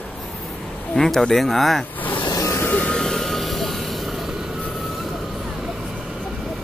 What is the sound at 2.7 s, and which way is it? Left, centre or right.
Vehicle, left.